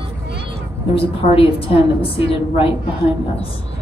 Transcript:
There was a party of 10 that was seated right behind us.